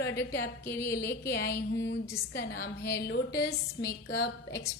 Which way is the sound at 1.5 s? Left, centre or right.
Left.